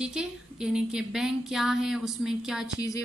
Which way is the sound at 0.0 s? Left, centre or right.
Centre.